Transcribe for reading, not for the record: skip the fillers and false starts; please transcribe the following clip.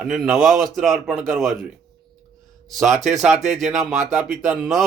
અને નવા વસ્ત્ર અર્પણ કરવા જોઈએ. સાથે સાથે જેના માતા પિતા ન